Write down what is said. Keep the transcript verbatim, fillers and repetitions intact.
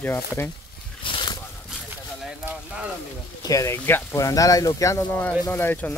Lleva pre. Qué desgracia. Por andar ahí loqueando no, no le ha hecho nada.